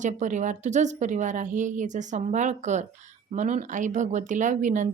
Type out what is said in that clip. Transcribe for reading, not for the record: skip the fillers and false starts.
परिवार तुझंच परिवार आहे, याचा सांभाळ कर म्हणून आई भगवतीला विनंती.